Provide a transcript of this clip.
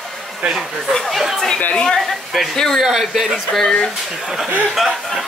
Betty's Burger. Betty? Betty. Here we are at Betty's Burger.